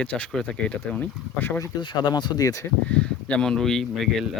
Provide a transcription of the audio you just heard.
চাষ করে থাকে এটাতে উনি। পাশাপাশি কিছু সাদা মাছও দিয়েছে, যেমন রুই, মৃগেল।